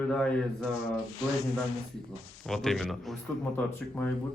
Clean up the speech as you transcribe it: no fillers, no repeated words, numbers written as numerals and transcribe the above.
Відповідає за ближнє, дальнє світло. Вот именно. Ось тут моторчик має бути.